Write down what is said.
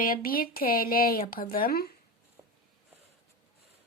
1 TL yapalım.